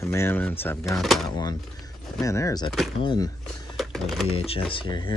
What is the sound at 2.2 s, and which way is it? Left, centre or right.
Speech, centre.